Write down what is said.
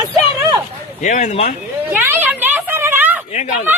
ఏమైందమ్మా? న్యాయం లేదు. ఏం కావాలి?